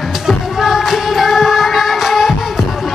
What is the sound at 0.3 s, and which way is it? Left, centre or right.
Music, centre.